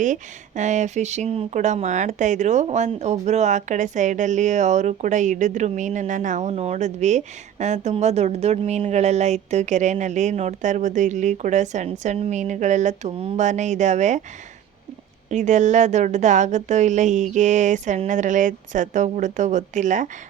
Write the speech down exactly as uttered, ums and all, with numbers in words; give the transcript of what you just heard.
Fishing ಕೂಡ ಮಾಡ್ತಾಯಿದ್ರು. ಒಂದು ಒಬ್ಬರು ಆ ಕಡೆ ಸೈಡಲ್ಲಿ ಅವರು ಕೂಡ ಹಿಡಿದ್ರು ಮೀನನ್ನು, ನಾವು ನೋಡಿದ್ವಿ. ತುಂಬ ದೊಡ್ಡ ದೊಡ್ಡ ಮೀನುಗಳೆಲ್ಲ ಇತ್ತು ಕೆರೆಯಲ್ಲಿ. ನೋಡ್ತಾ ಇರ್ಬೋದು, ಇಲ್ಲಿ ಕೂಡ ಸಣ್ಣ ಸಣ್ಣ ಮೀನುಗಳೆಲ್ಲ ತುಂಬಾ ಇದ್ದಾವೆ. ಇದೆಲ್ಲ ದೊಡ್ಡದಾಗುತ್ತೋ ಇಲ್ಲ ಹೀಗೆ ಸಣ್ಣದ್ರಲ್ಲೇ ಸತ್ತೋಗ್ಬಿಡುತ್ತೋ ಗೊತ್ತಿಲ್ಲ.